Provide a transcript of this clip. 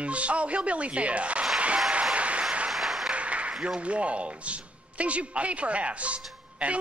Oh, hillbilly things. Yeah. Your walls. Things you paper. A cast. An